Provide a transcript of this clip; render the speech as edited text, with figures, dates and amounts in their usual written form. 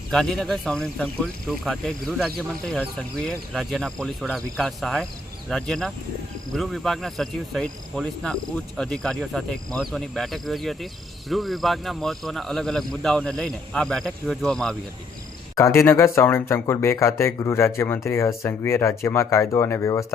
ગાંધીનગર સ્વર્ણિમ સંકુલ 2 ખાતે ગૃહ રાજ્યમંત્રી હર્ષ સંઘવીએ રાજ્યના પોલીસ વડા વિકાસ સહાય, રાજ્યના ગૃહ વિભાગના સચિવ સહિત પોલીસના ઉચ્ચ અધિકારીઓ સાથે એક મહત્વની બેઠક યોજી હતી. ગૃહ વિભાગના મહત્વના અલગ અલગ મુદ્દાઓને લઈને આ બેઠક યોજવામાં આવી હતી. ગાંધીનગર સ્વર્ણિમ સંકુલ 2 ખાતે ગૃહ રાજ્યમંત્રી હર્ષ સંઘવીએ રાજ્યમાં કાયદો અને વ્યવસ્થા.